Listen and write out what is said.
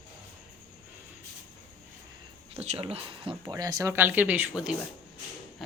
তো চলো, আমার পরে আসে আবার কালকের বৃহস্পতিবার।